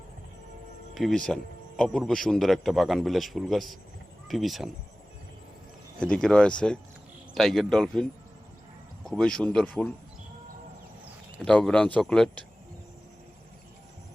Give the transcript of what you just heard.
পিবিসান, অপূর্ব সুন্দর একটা বাগান বিলাস ফুল গাছ পিবিসান। এদিকে রয়েছে টাইগার ডলফিন, খুবই সুন্দর ফুল, এটাও ব্রাউন চকলেট।